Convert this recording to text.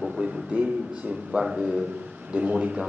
Beaucoup écouté. Si je parle de Morita.